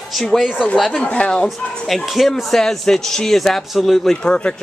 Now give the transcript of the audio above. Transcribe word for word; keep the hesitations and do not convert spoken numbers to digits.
She weighs eleven pounds, and Kim says that she is absolutely perfect.